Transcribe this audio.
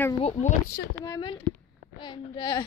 Woods at the moment, and.